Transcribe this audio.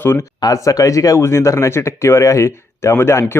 असून आज सकाळी जी काय उजनी धरणाची टक्केवारी आहे त्यामध्ये आणखी.